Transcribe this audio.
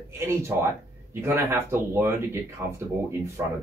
Any type, you're going to have to learn to get comfortable in front of